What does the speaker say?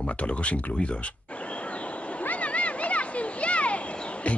Traumatólogos incluidos. ¡Mamá, mira, sin pie! En